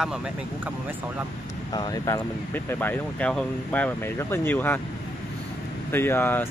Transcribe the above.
Mà mẹ mình cũng cao 1m65. Hiện tại là mình mét 77 đúng không? Cao hơn ba và mẹ rất là nhiều ha. Thì.